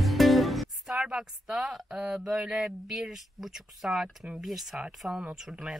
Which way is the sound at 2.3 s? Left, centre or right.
Centre.